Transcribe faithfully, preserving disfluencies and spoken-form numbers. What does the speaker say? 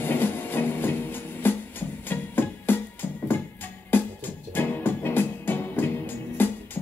音めっちゃ。